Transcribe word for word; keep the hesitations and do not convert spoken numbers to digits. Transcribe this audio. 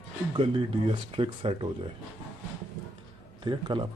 गली D S trick set हो जाए। ठीक है, कल आप।